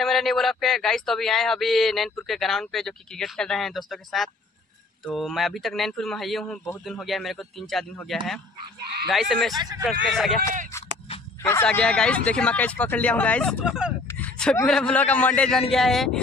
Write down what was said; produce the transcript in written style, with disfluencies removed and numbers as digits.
मेरे नहीं बोला आपके गाइस। तो अभी आए हैं अभी नैनपुर के ग्राउंड पे, जो कि क्रिकेट खेल रहे हैं दोस्तों के साथ। तो मैं अभी तक नैनपुर में आई हूँ, बहुत दिन हो गया है मेरे को, 3-4 दिन हो गया है गाइस। मैं कैसा आ गया गाइस, देखिए मैं कैच पकड़ लिया हूँ गाइस। तो मेरा ब्लॉग का मोंटेज बन गया है।